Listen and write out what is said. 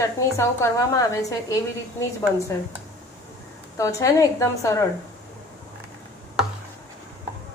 ચટણી સર્વ કરવામાં આવે છે એવી રીતની જ બનશે. તો છે ને એકદમ સરળ.